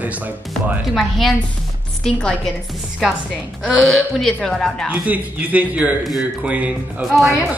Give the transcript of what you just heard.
Tastes like butt. Dude, my hands stink like it. It's disgusting. Ugh, we need to throw that out now. You think you're queen of Oh, I am a